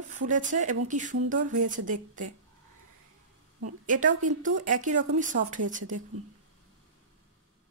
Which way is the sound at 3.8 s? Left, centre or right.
Right.